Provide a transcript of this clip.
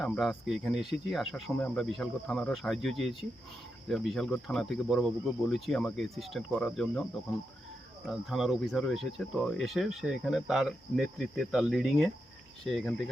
আমরা আজকে এখানে এসেছি। আসার সময় আমরা বিশালগড় থানারও সাহায্য চেয়েছি। যে বিশালগড় থানা থেকে বড়বাবুকে বলেছি আমাকে অ্যাসিস্ট্যান্ট করার জন্য, তখন থানার অফিসারও এসেছে। তো এসে সে এখানে তার নেতৃত্বে, তার লিডিংয়ে সে এখান থেকে।